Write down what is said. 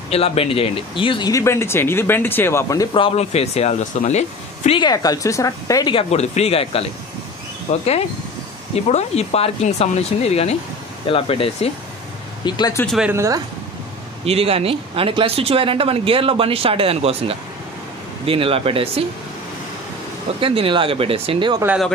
ఇలా బెండ్ చేయండి. ఇది బెండ్ చేయండి, ఇది బెండ్ చేయబాపండి, ప్రాబ్లం ఫేస్ చేయాల్సి వస్తుంది. మళ్ళీ ఫ్రీగా ఎక్కాలి, చూసారా, టైట్గా ఎక్కకూడదు, ఫ్రీగా ఎక్కాలి. ఓకే, ఇప్పుడు ఈ పార్కింగ్ సంబంధించింది ఇది కానీ ఇలా పెట్టేసి, ఈ clutch switch wire ఉంది కదా ఇది కానీ, అంటే clutch switch wire అంటే మన గేర్లో బండి స్టార్ట్ అయ్యేదానికోసంగా దీన్ని ఇలా పెట్టేసి, ఓకే, దీన్ని ఇలాగే పెట్టేసిండి. ఒక లేదా ఒక.